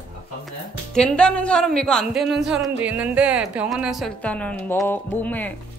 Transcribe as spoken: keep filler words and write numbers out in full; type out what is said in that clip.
아깝네. 된다는 사람 이거 안 되는 사람도 있는데 병원에서 일단은 뭐 몸에.